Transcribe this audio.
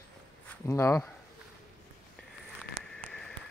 No.